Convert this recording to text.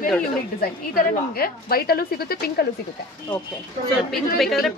Unique design. ಈ ತರ ನಿಮಗೆ ವೈಟ್ ಅಲ್ಲೂ ಸಿಗುತ್ತೆ, ಪಿಂಕ್ ಅಲ್ಲೂ ಸಿಗುತ್ತೆ. Okay, so pink ಬೇಕಾದ್ರೆ.